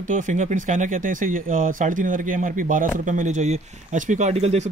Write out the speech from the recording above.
तो fingerprint scanner कहते हैं इसे, 3500 की MRP, 1200 रुपये में ले जाइए। HP का आर्टिकल देख सकते।